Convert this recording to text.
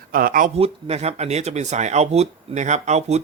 Output นะครับ อันนี้จะเป็นสาย output นะครับ output.